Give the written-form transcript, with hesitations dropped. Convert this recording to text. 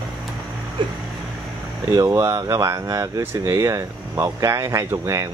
Ví dụ các bạn cứ suy nghĩ một cái 20.000.